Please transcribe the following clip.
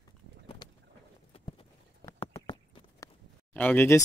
Oke guys.